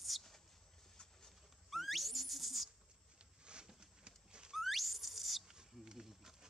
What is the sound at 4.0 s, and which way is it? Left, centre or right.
Horse, right.